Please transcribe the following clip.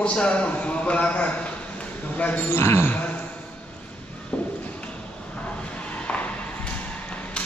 Sa ano, mga balakat. Ng project niya.